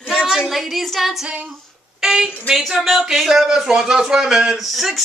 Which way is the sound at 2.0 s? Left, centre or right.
Centre.